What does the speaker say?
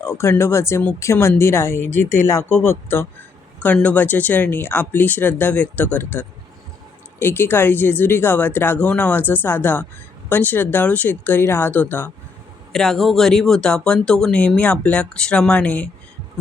खंडोबाचे मुख्य मंदिर आहे, जिथे लाखो भक्त खंडोबाच्या चरणी आपली श्रद्धा व्यक्त करतात. एकेकाळी जेजुरी गावात राघव नावाचा साधा पण श्रद्धाळू शेतकरी राहत होता. राघव गरीब होता, पण तो नेहमी आपल्या श्रमाने.